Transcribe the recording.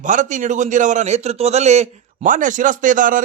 ಭಾರತಿ ನಿಡುಗುಂದಿರವರ ನೇತೃತ್ವದಲ್ಲಿ ಮಾನ್ಯ ಶಿರಸ್ತೇದಾರರಿಗೆ.